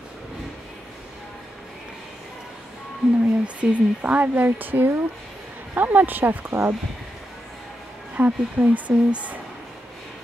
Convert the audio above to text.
And then we have season 5 there too. Not much Chef Club. Happy Places.